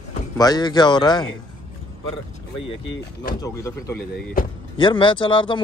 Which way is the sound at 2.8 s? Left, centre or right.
Left.